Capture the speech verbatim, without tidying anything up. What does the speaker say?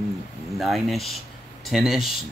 nine-ish, ten-ish.